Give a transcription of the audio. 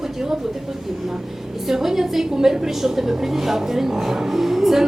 Хотіла бути подібна. І сьогодні цей кумир прийшов тебе привітати, Анюта. Це